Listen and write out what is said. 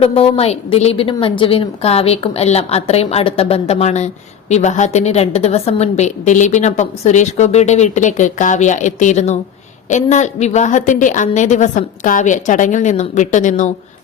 കുടുംബവുമായി ദിലീപിനും മഞ്ജുവിനും കാവ്യക്കും എല്ലാം അത്രയും അടുത്ത ബന്ധമാണ്. വിവാഹത്തിന് 2 ദിവസം മുൻപേ ദിലീപിനൊപ്പം സുരേഷ് ഗോപിയുടെ വീട്ടിലേക്ക് കാവ്യ എത്തിയിരുന്നു. എന്നാൽ വിവാഹത്തിന്റെ അന്നേ ദിവസം കാവ്യ ചടങ്ങിൽ നിന്നും വിട്ടുനിന്നു.